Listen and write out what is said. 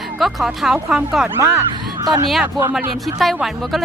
ก็ขอเท้าความก่อนว่า ตอนนี้บัวมาเรียนที่ไต้หวันบัวก็เลย